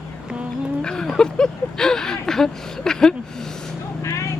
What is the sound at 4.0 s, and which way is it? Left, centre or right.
Vehicle, left.